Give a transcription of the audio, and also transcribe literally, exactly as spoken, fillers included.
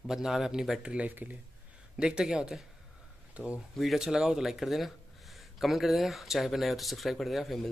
बदनाम है अपनी बैटरी लाइफ के लिए। देखते क्या होता है। तो वीडियो अच्छा लगा हो तो लाइक कर देना, कमेंट कर देना, चैनल पर नए हो तो सब्सक्राइब कर देना। फिर मिलते।